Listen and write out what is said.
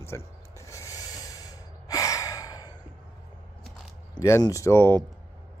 The end's all.